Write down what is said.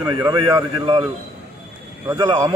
26 జిల్లాలు ప్రజల.